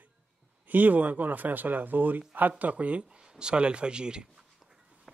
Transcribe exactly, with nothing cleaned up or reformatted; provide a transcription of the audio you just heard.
Hivyo walikuwa wanafanya swala ya dhuhuri hata kwenye swala alfajiri.